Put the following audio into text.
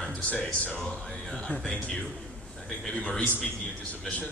To say, so I thank you. I think maybe Maurice beat me into submission.